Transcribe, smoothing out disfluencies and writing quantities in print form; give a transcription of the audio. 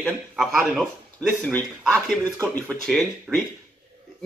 I've had enough. Listen, Reed, I came to this country for change, Reed.